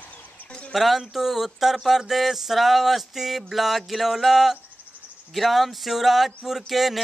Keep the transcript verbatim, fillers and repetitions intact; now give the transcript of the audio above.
परंतु उत्तर प्रदेश श्रावस्ती ब्लॉक गिलौला ग्राम शिवराजपुर के।